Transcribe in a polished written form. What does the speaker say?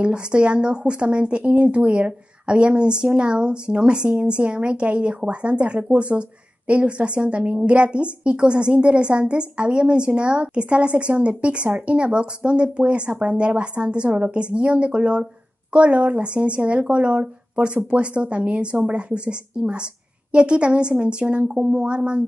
Los estoy dando justamente en el Twitter. Había mencionado, si no me siguen, síganme, que ahí dejo bastantes recursos de ilustración también gratis y cosas interesantes. Había mencionado que está la sección de Pixar in a Box, donde puedes aprender bastante sobre lo que es guión de color, color, la ciencia del color, por supuesto también sombras, luces y más. Y aquí también se mencionan cómo arman.